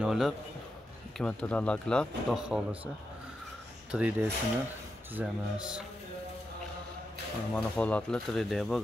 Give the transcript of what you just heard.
Olib, ikki martadan laklab, xudo xohlasa 3D'sini chizamiz. Mana holatli 3D.